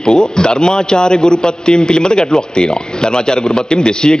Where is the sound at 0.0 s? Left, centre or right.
Centre.